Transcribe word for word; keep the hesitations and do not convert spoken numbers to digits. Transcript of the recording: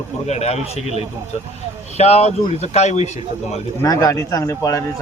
भरपूर गाड्या आयुष्य गेलंय तुमचं. ह्या जोडीचं काय वैशिष्ट्य तुम्हाला दिसतं? नाही, गाडी चांगली पळाली.